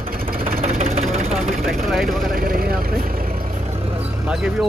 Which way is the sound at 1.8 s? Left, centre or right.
Centre.